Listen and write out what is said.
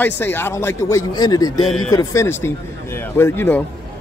Say, I don't like the way you ended it, Danny. You could have finished him. Yeah. But, you know.